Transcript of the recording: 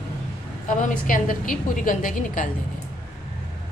अब हम इसके अंदर की पूरी गंदगी निकाल देंगे।